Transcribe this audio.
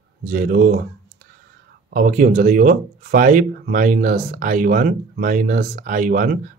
0। अब के हुन्छ त यो 5 minus I1 minus I1।